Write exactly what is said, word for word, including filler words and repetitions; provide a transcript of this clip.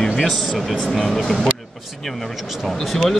Вес, соответственно, такая более повседневная ручка стала. То есть эволюция.